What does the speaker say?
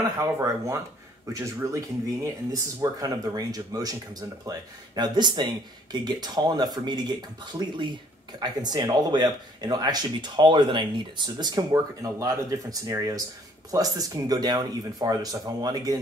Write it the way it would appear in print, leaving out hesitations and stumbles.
However I want, which is really convenient, and this is where kind of the range of motion comes into play. Now this thing can get tall enough for me to get completely, I can stand all the way up and it'll actually be taller than I need it. So this can work in a lot of different scenarios. Plus this can go down even farther. So if I want to get